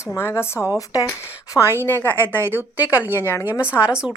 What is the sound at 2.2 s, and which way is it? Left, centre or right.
A woman's voice, right.